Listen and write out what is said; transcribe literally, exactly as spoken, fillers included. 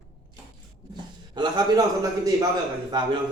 เอาละครับพี่น้องสำหรับคลิปนี้บ้าวเบลกับสิฝากพี่น้อง